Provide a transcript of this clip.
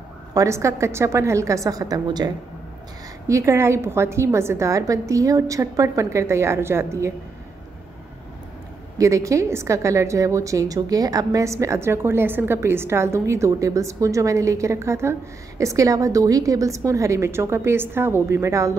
और इसका कच्चापन हल्का सा ख़त्म हो जाए। ये कढ़ाई बहुत ही मज़ेदार बनती है और झटपट बनकर तैयार हो जाती है। ये देखिए इसका कलर जो है वो चेंज हो गया है। अब मैं इसमें अदरक और लहसुन का पेस्ट डाल दूंगी, 2 टेबलस्पून जो मैंने लेके रखा था। इसके अलावा 2 ही टेबलस्पून हरी मिर्चों का पेस्ट था, वो भी मैं डाल दूँगी।